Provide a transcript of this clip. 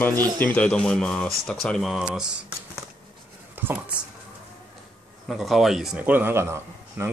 に行ってみたいと思います。たくさんあります。高松。なんか可愛いですね。これなんかな。なん